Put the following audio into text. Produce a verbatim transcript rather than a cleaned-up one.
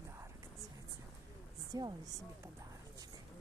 Подарок называется. Сделали себе подарочек.